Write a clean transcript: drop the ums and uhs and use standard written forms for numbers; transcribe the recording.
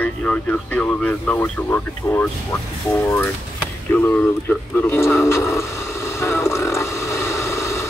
You know, get a feel of it, know what you're working towards, working for, and get a little.